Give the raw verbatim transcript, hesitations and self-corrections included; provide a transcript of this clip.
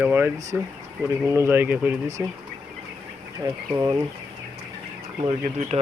বাড়াই দিছি, পরিপূর্ণ জায়গা করে দিছি। এখন মুরগি দুইটা।